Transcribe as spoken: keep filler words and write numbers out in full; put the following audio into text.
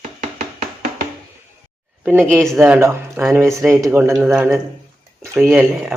പിന്നെ കേസ് ഇതാ കണ്ടോ, ആനിവേഴ്സറി ആയിട്ട് കൊണ്ടുവന്നതാണ്. ഫ്രീ അല്ലേ?